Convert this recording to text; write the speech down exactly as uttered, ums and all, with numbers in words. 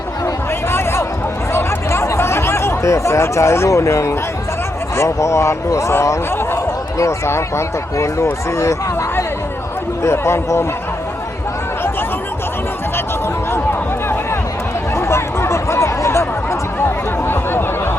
เทพแสนชัยลู่หนึ่ง หลวงพ่อออดลู่สอง ลู่สามขวัญตระกูลลู่สี่ เทพพรพรหม มึงเบิ่งมึงเบิ่งความตะกูลได้มันสิพอ.